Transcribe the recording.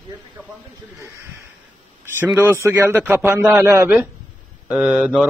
Şimdi o su geldi, kapandı Ali abi.